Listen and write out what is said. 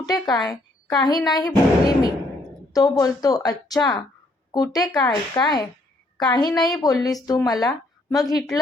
कुठे काय? काही नाही बोलली मी. तो बोलतो, अच्छा, कुठे काय काय? काही नाही बोललीस तू मला. मग हिटलर.